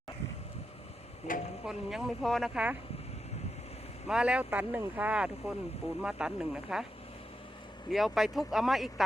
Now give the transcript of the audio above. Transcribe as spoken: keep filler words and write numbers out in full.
นี่ทุกคนยังไม่พอนะคะ มาแล้วตันหนึ่งค่ะ ทุกคนปูนมาตันหนึ่งนะคะ เดี๋ยวไปทุกเอามาอีกตัน